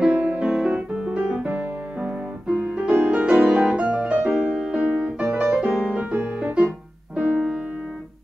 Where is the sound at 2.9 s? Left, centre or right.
Right.